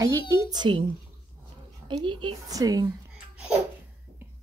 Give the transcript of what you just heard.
Are you eating? Are you eating?